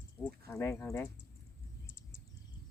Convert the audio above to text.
โอ้ คางแดง คางแดง